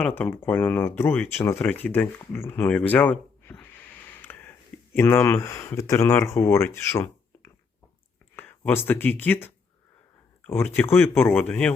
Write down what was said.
Там буквально на другий чи на третій день, ну, як взяли. І нам ветеринар говорить, що у вас такий кіт, говорить, якої породи? Я